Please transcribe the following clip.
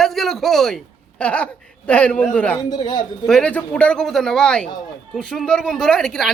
গেল কই? দেখেন বন্ধুরা, তো এটা হচ্ছে পুটার কবুতর না ভাই? খুব সুন্দর বন্ধুরা, এটা কি?